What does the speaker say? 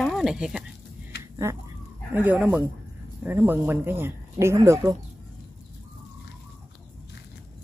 Chó này thiệt á. Đó, nó vô nó mừng mình cả nhà, đi không được luôn.